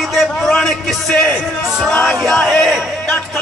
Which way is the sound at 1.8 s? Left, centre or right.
Centre.